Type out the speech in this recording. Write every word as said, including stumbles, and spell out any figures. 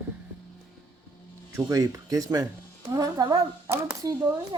Çok ayıp. Kesme. Tamam tamam ama tüy dolursa.